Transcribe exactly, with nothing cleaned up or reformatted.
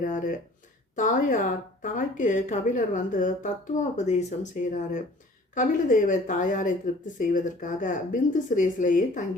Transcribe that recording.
தாயார் தாய்க்கு கபிலர் வந்து தத்துவ உபதேசம் செய்கிறாரு. கபிலதேவர் தாயாரை திருப்தி செய்வதற்காக பிந்து சிரேசிலேயே தங்கி.